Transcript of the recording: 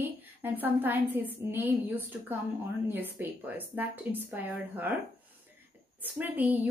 And sometimes his name used to come on newspapers. That inspired her. Smriti.